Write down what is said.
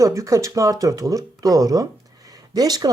4 yukarı çıktığında artı 4 olur. Doğru. D şıkkına.